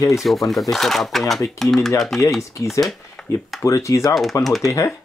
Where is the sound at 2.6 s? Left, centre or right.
Left.